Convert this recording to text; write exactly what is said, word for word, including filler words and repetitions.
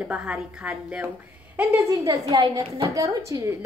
ባህሪ ካለው እንደዚህ እንደዚህ አይነት ነገሮች።